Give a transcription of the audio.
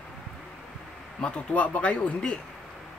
Matutuwa ba kayo? Hindi.